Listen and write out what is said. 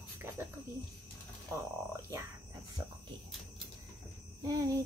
Grab the cookie. Oh, yeah, that's the cookie. And